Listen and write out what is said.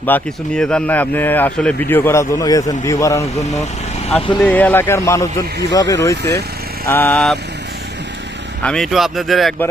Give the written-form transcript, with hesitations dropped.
বা কিছু নিয়ে যান না, আপনি আসলে ভিডিও করার জন্য গেছেন, ভিউ বাড়ানোর জন্য। আসলে এই এলাকার মানুষজন কিভাবে রয়েছে, আমি একটু আপনাদের একবার।